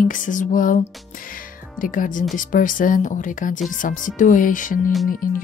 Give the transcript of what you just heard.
As well regarding this person or regarding some situation in